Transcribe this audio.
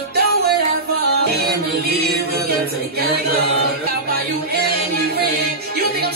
Done whatever. Can't believe we get together. I buy you any ring. You think I'm